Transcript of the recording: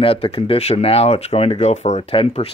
At the condition now, it's going to go for a 10%